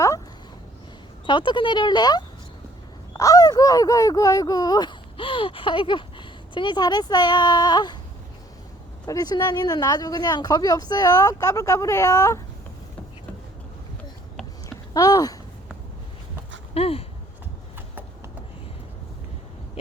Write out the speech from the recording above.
자, 어떻게 내려올래요? 아이고, 아이고, 아이고, 아이고. 아이고, 준이 잘했어요. 우리 준환이는 아주 그냥 겁이 없어요. 까불까불해요. 어.